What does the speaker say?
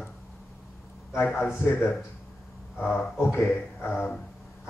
Like I'll say that, okay,